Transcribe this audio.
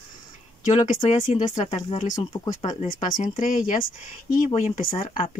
Yo lo que estoy haciendo es tratar de darles un poco de espacio entre ellas y voy a empezar a